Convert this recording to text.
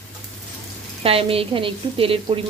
তাই আমি এখানে একটু তেলের পরিমাণ।